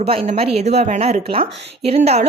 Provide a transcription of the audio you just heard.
இந்த மாதிரி எதுவாக வேணால் இருக்கலாம். இருந்தாலும்.